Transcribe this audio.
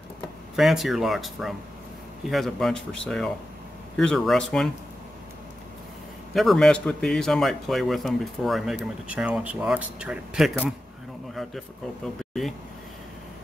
fancier locks from. He has a bunch for sale. Here's a Russwin. Never messed with these. I might play with them before I make them into challenge locks. Try to pick them. I don't know how difficult they'll be.